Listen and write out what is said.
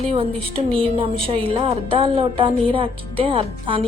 ಇಲ್ಲಿ ಒಂದಿಷ್ಟು ನೀರಿನ ಅಂಶ ಇಲ್ಲ. ಅರ್ಧ ಲೋಟ ನೀರು ಹಾಕಿದ್ದೆ. ಆ.